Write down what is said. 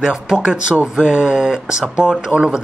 They have pockets of support all over.